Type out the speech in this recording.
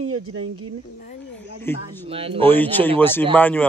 Hiyo jina ingine? Oh, he was Emmanuel.